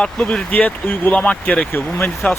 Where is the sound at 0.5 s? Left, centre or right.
Left.